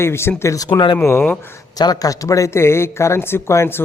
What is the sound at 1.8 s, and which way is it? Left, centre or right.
A man's voice, left.